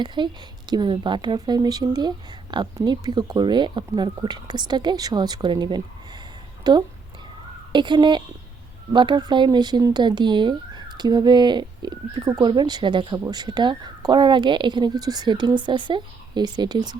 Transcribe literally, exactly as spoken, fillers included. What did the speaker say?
দেখাই কীভাবে butterfly machine দিয়ে আপনি পিকো করে আপনার কঠিন কাজটাকে সহজ করে নেবেন। তো এখানে বাটারফ্লাই মেশিনটা দিয়ে কিভাবে পিকো করবেন সেটা দেখাবো। সেটা করার আগে এখানে কিছু সেটিংস আছে, এই সেটিংস।